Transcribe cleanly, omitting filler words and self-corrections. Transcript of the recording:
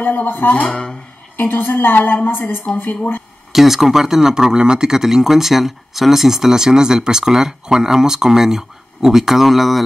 Lo bajaron, entonces la alarma se desconfigura. Quienes comparten la problemática delincuencial son las instalaciones del preescolar Juan Amos Comenio, ubicado a un lado de